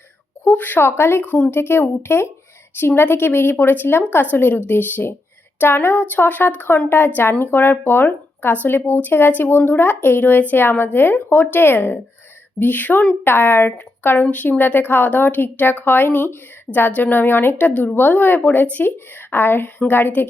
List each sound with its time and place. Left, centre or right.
0.5 s a woman's voice: left
6.1 s a woman's voice: left
17.6 s a woman's voice: left
18.9 s a woman's voice: left